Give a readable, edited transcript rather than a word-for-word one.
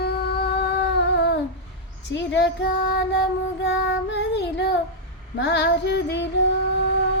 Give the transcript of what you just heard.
చిరకాలముగా మదిలో మారుదిలో.